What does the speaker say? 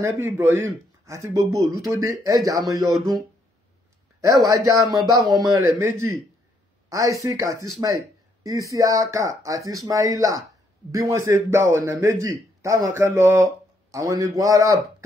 Ànábì Ibrahim àti gbogbo ìlú tó dé, ẹ̀já mọ iye ọdún. Ẹ wàá já mọ báwọn ọmọ rẹ̀ méjì, Isaac àti Ismail, Isiaka àti Ismaila, bí wọ́n ṣe gba ọ̀nà méjì, táwọn kan lọ àwọn nigun Arab.